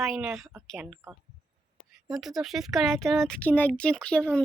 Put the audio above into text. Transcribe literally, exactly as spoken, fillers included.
Fajne okienko. No to to wszystko na ten odcinek. Dziękuję Wam.